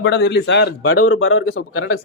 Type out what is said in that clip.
ಬಿಡೋದು ಇರ್ಲಿ ಸರ್, ಬಡವರು ಬರೋರಿಗೆ ಸ್ವಲ್ಪ ಕರೆಕ್ಟಾಗಿ.